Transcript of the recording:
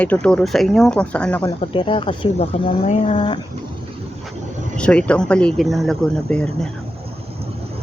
Ituturo sa inyo kung saan ako nakatira kasi baka mamaya. So ito ang paligid ng Laguna Verde.